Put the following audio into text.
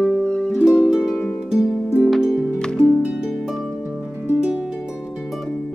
(no speech)